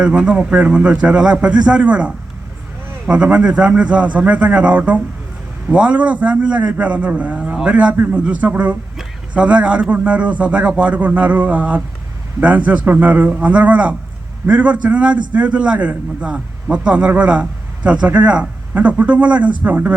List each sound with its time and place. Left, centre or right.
0.0 s a man's voice: centre